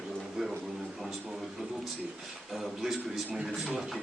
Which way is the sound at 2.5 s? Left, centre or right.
Centre.